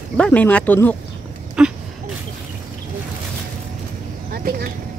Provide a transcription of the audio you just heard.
Ba, may mga tunok. Ating ah.